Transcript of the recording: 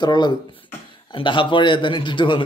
ഉള്ളത്. ആ പുഴയെ തന്നെ ഇട്ടിട്ട് വന്ന്.